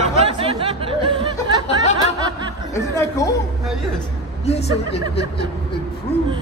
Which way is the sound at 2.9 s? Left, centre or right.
Centre.